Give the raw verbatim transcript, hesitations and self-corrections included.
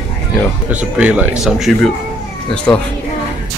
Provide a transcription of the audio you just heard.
Yeah, just to pay like some tribute and stuff.